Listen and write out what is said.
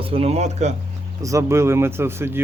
Свиноматка. Забили ми це все діло.